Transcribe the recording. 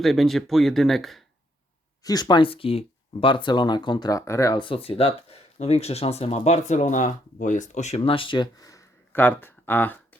Tutaj będzie pojedynek hiszpański, Barcelona kontra Real Sociedad. No większe szanse ma Barcelona, bo jest 18 kart, a